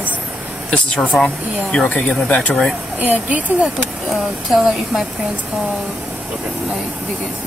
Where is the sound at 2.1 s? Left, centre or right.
Left.